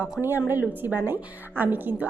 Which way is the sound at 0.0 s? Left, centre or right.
Right.